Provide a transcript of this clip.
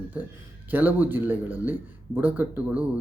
ಕೆಲವು ಜಿಲ್ಲೆಗಳಲ್ಲಿ ಬುಡಕಟ್ಟುಗಳು.